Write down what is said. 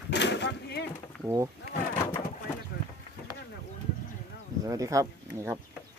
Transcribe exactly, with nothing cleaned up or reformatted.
ฟังเพลง โอ้ แล้วว่าเอาไปแล้วก็คิดเงินแล้วโอนเงินให้เรา สวัสดีครับ นี่ครับ